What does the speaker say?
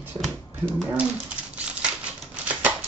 So pin them down.